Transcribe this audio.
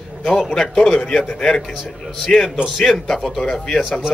No, un actor debería tener, qué sé yo, 100, 200 fotografías al